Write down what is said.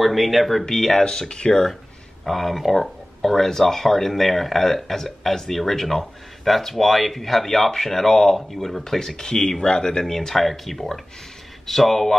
May never be as secure or as hard in there as the original. That's why if you have the option at all, you would replace a key rather than the entire keyboard. So.